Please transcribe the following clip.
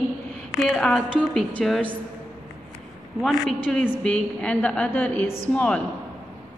Here are two pictures. One picture is big and the other is small.